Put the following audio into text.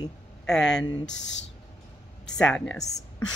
and sadness.